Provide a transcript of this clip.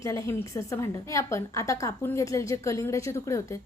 हे मिक्सरचं भांडं. आणि आपण आता कापून घेतलेले जे कलिंगडाचे तुकडे होते.